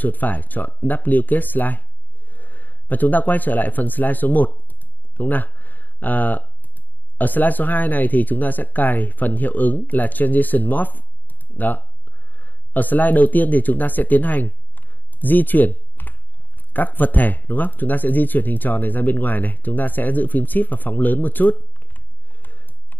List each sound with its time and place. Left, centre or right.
0.0 s speech: left